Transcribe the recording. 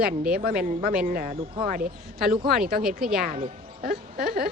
อนเด้บ่แม่นลูกคอเด้ถ้าลูกคอนี่ต้องเฮ็ดคือยานี่